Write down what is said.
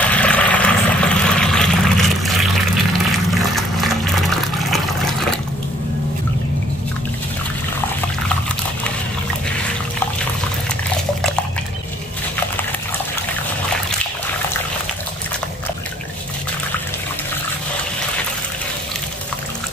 (no speech)